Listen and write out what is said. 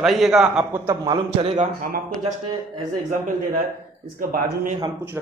चलाइएगा आपको तब मालूम चलेगा। हम आपको just as a example दे रहा है। इसका बाजू में हम कुछ।